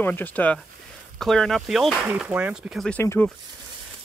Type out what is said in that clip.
Just clearing up the old pea plants because they seem to have